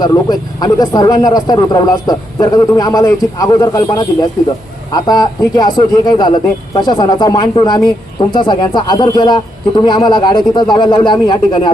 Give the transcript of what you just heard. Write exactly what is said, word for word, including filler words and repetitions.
लोक आहेत, आम्ही त्या सर्वांना रस्त्यावर उतरवलं असतं जर कधी तुम्ही आम्हाला याची अगोदर कल्पना दिली असती तर. आता ठीक आहे, असो, जे काही झालं ते प्रशासनाचा मान ठेवून आम्ही तुमचा सगळ्यांचा आदर केला की तुम्ही आम्हाला गाड्या तिथं लावायला लावल्या, आम्ही या ठिकाणी आलो.